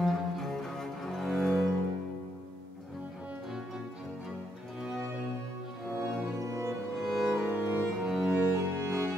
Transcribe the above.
(no speech)